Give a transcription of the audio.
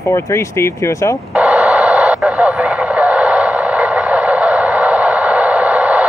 43, Steve, QSL. QSL, good evening, Jack.